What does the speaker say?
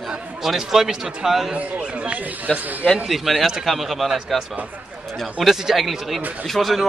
Und es freut mich total, dass endlich mein erster Kameramann als Gast war. Ja. Und dass ich eigentlich reden kann. Ich wollte nur